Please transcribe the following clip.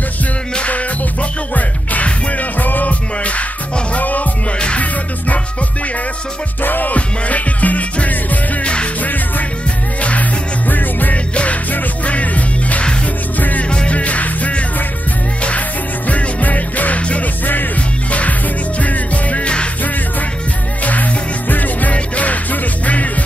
I should've never ever fuck around with a hog, man. A hog, man. He tried to sniff up the ass of a dog, man. Take it to the streets, streets, streets. Real men go to the field. Streets, streets, streets. Real men go to the field. Streets, streets, streets. Real men go to the field.